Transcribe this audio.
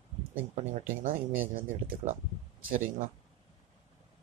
Link பண்ணி விட்டிங்கன்னா image வந்து எடுத்துக்கலாம். சரிங்களா?